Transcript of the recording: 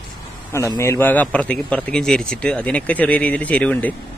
അതാ മേൽഭാഗം അപ്പുറത്തേക്കും ഇപ്പുറത്തേക്കും ചെരിച്ചിട്ട് അതിനൊക്കെ ചെറിയ രീതിയിൽ ചെരിവുണ്ട്.